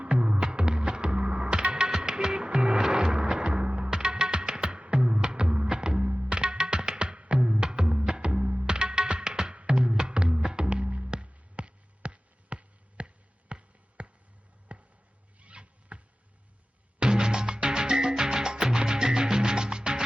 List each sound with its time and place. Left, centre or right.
0.0 s music: right
14.7 s basketball bounce: right
15.4 s a sound: right
17.0 s music: right